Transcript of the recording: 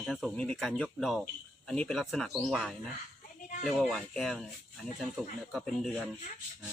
ชั้นสูงนี่มีการยกดอก อันนี้เป็นลักษณะของหวายนะ เรียกว่าหวายแก้วเนี่ย อันนี้ชั้นสูงเนี่ยก็เป็นเดือน